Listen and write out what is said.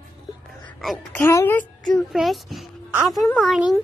And careless toothbrush every morning.